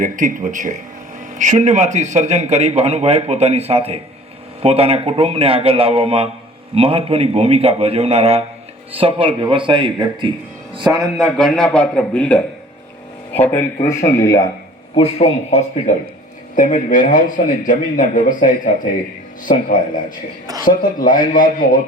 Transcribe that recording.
વ્યક્તિત્વ છે. શૂન્યમાંથી સર્જન કરી ભાનુભાઈ પોતાની સાથે પોતાના કુટુંબને આગળ લાવવામાં મહત્વની ભૂમિકા ભજવનારા સફળ વ્યવસાયી વ્યક્તિ. સાણંદના ગણનાપાત્ર બિલ્ડર, હોટેલ કૃષ્ણલીલા, પુષ્પમ હોસ્પિટલ તેમજ વેરહાઉસ અને જમીનના વ્યવસાય સાથે સંકળાયેલા છે. સતત લાયનવાદમાં.